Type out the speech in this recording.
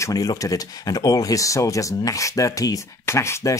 When he looked at it, and all his soldiers gnashed their teeth, clashed their